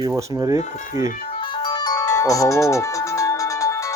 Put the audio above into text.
Восьмий рік, такий оголовок.